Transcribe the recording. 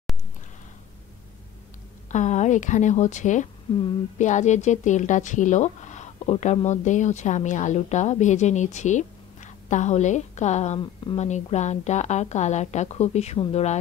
আর এখানে হচ্ছে পেঁয়াজের যে তেলটা ছিল ওটার মধ্যে হচ্ছে আমি আলুটা ভেজে নিচ্ছি, তাহলে মানে গ্রানটা আর কালারটা খুবই সুন্দর।